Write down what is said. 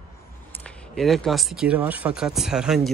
Yedek lastik yeri var fakat herhangi